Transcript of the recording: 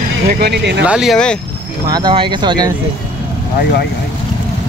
मेरे को नहीं लेना। ला लिया वे। माता भाई के सौजन्य से। भाई भाई भाई।